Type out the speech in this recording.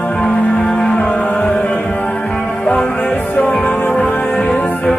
Only so many ways to